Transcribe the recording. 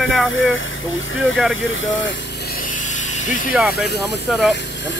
Out here, but we still got to get it done. GTR, baby, I'm gonna shut up.